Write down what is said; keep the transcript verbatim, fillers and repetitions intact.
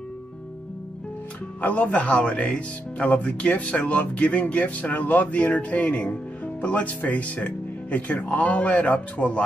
I love the holidays. I love the gifts. I love giving gifts, and I love the entertaining. But let's face it, it can all add up to a lot.